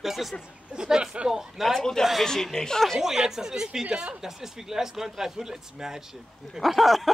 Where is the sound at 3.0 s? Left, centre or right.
Centre.